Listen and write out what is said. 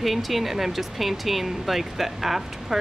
Painting, and I'm just painting like the aft part.